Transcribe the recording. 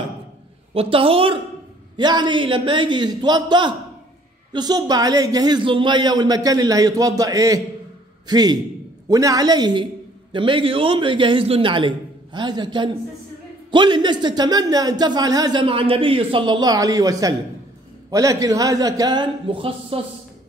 والطهور يعني لما يجي يتوضأ يصب عليه، يجهز له المية والمكان اللي هيتوضأ إيه فيه، ونعليه لما يجي يقوم يجهز له النعلين. هذا كان كل الناس تتمنى أن تفعل هذا مع النبي صلى الله عليه وسلم، ولكن هذا كان مخصص.